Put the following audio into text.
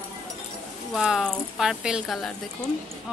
Wow, purple colour দেখুন।